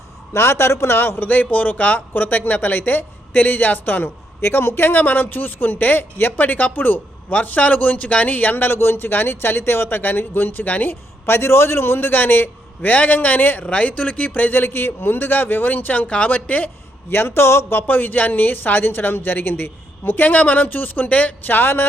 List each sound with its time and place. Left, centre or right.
0.3 s a man's voice: left
0.9 s a man's voice: left
1.3 s speech: left
4.4 s a man's voice: left
11.3 s speech: left
14.4 s a man's voice: left
17.1 s speech: left